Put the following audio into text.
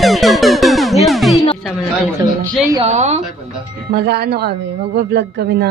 We'll see, no? Kasama natin sa vlog. Jay, ah. Mag-ano kami, magba-vlog kami.